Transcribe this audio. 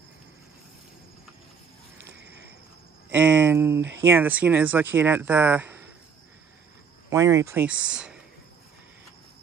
And yeah, this unit is located at the winery place.